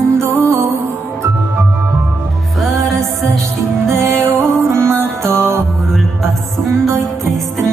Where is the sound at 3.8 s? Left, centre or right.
Right.